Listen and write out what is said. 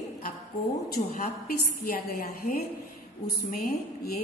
आपको जो half piece किया गया है उसमें ये।